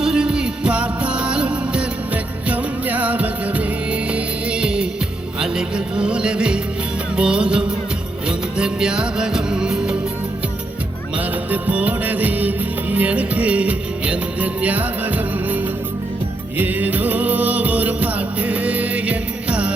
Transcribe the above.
சுருங்கி பார்த்தாலும் என் வெக்கம் ஞாபகமே. அலைகள் போலவே மோகம் உந்தன் ஞாபகம். மறந்து போனதே எனக்கு எந்த ஞாபகம். ஏதோ ஒரு பாட்டு என்.